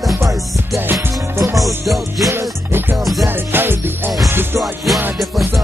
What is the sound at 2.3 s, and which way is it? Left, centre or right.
Music, right.